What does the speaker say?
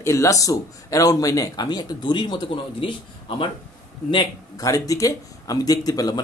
A lasso around my neck. আমি একটা দড়ির মতো কোনো জিনিস আমার নেক, ঘাড়ের দিকে আমি দেখতে পেলাম। মানে।